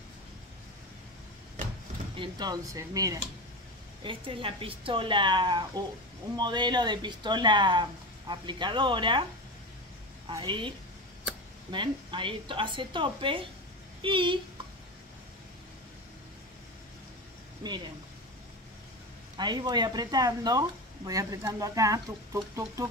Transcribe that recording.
Entonces, miren, esta es la pistola, un modelo de pistola aplicadora. Ahí, ¿ven? Ahí hace tope y miren, ahí voy apretando acá, tuc, tuc, tuc, tuc.